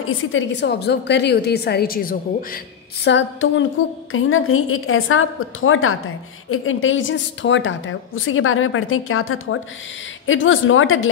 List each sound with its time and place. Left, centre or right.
0.3 s a woman's voice: left